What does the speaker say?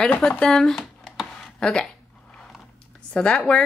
To put them. Okay, so that worked.